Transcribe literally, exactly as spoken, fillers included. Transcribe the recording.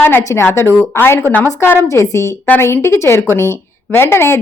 నచ్చిన అతడు ఆయనకు నమస్కారం చేసి తన ఇంటికి చేరుకుని వెంటనే.